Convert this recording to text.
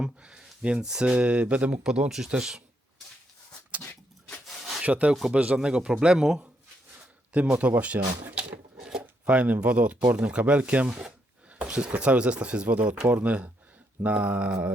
Więc będę mógł podłączyć też światełko bez żadnego problemu. Tym oto właśnie fajnym wodoodpornym kabelkiem. Wszystko, cały zestaw jest wodoodporny na